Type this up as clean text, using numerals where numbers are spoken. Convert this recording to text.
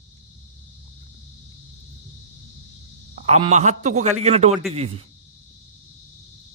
ఆ మహత్తుకు కలిగినటువంటిది ఇది.